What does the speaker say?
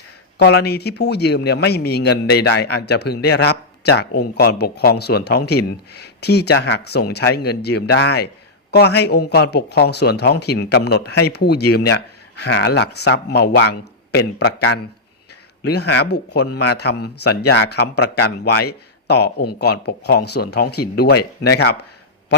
กรณีที่ผู้ยืมเนี่ยไม่มีเงินใด ๆ อันจะพึงได้รับจากองค์กรปกครองส่วนท้องถิ่น ที่จะหักส่งใช้เงินยืมได้ ก็ให้องค์กรปกครองส่วนท้องถิ่นกำหนดให้ผู้ยืมเนี่ยหาหลักทรัพย์มาวางเป็นประกัน หรือหาบุคคลมาทำสัญญาค้ำประกันไว้ต่อองค์กรปกครองส่วนท้องถิ่นด้วยนะครับ เพราะ